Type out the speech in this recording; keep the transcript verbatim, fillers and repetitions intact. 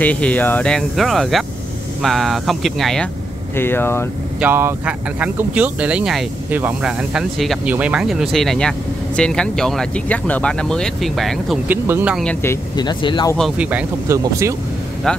Thì, thì đang rất là gấp mà không kịp ngày á, thì cho anh Khánh cúng trước để lấy ngày. Hy vọng rằng anh Khánh sẽ gặp nhiều may mắn trên xe này nha. Xe anh Khánh chọn là chiếc Jac N ba năm mươi S phiên bản thùng kính bửng non nha anh chị, thì nó sẽ lâu hơn phiên bản thùng thường một xíu. Đó.